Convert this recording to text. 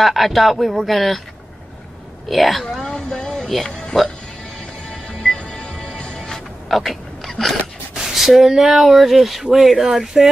I thought we were gonna, yeah. Yeah, what? Okay. So now we're just waiting on